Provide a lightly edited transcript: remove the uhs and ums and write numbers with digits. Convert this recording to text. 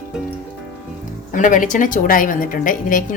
നമ്മുടെ വെളിച്ചെണ്ണ ചൂടായി വന്നിട്ടുണ്ട്. ഇതിലേക്ക്